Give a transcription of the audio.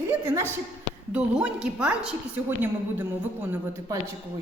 Гріти наші долоньки, пальчики. Сьогодні ми будемо виконувати пальчикову.